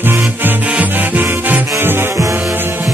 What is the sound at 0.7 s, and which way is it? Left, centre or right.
Music, right.